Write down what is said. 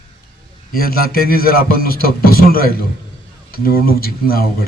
या नात्याने जर आपण नुसतं बसून राहिलो तर निवडणूक जिंकणं अवघड.